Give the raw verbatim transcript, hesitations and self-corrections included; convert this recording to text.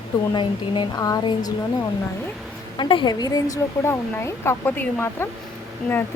Two ninety nine ఆ రేంజ్లోనే ఉన్నాయి. అంటే హెవీ రేంజ్లో కూడా ఉన్నాయి, కాకపోతే ఇవి మాత్రం.